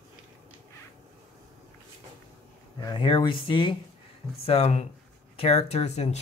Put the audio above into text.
Now here we see some characters in